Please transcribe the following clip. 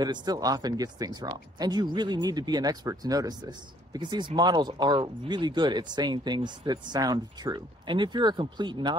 That it still often gets things wrong. And you really need to be an expert to notice this, because these models are really good at saying things that sound true. And if you're a complete novice,